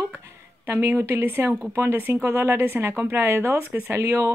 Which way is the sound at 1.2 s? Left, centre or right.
Right.